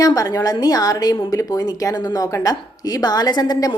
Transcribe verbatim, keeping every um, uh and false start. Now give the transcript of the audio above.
ഞാൻ പറഞ്ഞോളാം, നീ ആരുടെയും മുമ്പിൽ പോയി നിൽക്കാനൊന്നും നോക്കണ്ട. ഈ ബാലചന്ദ്രന്റെ.